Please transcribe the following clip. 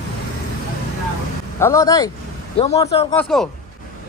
Hello दाइ, यो motorcycle कसको?